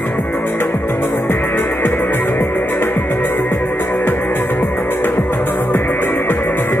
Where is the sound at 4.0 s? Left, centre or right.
Left.